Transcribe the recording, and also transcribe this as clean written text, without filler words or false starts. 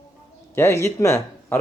Gel gitme.